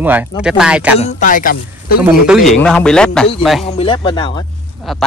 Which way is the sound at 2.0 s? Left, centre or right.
Centre.